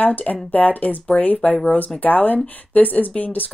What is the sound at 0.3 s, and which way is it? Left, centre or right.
Speech, left.